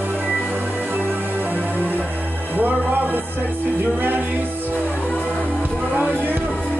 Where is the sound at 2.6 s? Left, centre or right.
Right.